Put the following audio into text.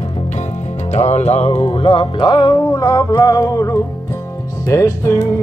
Ta laulab, laulab laulu, sest.